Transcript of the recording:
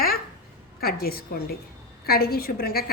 Cut చేసుకోండి. కడిగి శుభ్రంగా.